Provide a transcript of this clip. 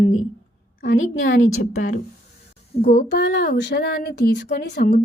అని జ్ఞాని చెప్పారు. గోపాల ఔషధాన్ని తీసుకొని సముద్ర.